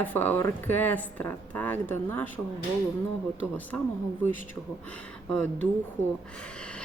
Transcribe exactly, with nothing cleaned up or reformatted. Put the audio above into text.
Оркестра, так, до нашого головного, того самого вищого духу.